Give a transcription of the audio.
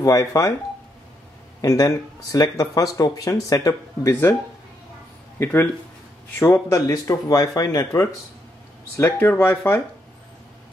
Wi-Fi and then select the first option, setup wizard. It will show up the list of Wi-Fi networks. Select your Wi-Fi.